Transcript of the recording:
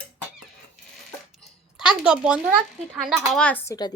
থাক, বন্ধ রাখ, কি ঠান্ডা হাওয়া আসছে এটা।